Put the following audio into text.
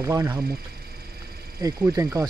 Vanha, mutta ei kuitenkaan.